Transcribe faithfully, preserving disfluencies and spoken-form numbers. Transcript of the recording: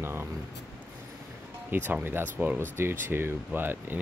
Um, he told me that's what it was due to, but